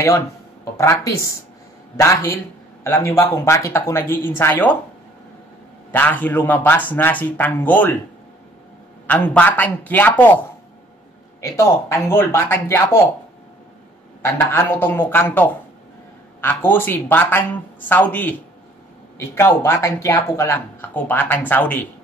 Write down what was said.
Ngayon, pa-practice. Dahil, alam niyo ba kung bakit ako nag-iensayo? Dahil lumabas na si Tanggol, ang Batang Quiapo. Ito, Tanggol, Batang Quiapo. Tandaan mo tong mukhang to. Ako si Batang Saudi. Ikaw, Batang Quiapo ka lang. Ako, Batang Saudi.